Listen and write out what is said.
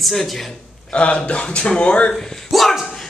Said yet. Dr. Moore? What?